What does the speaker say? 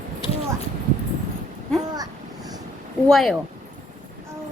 ഉവായോ?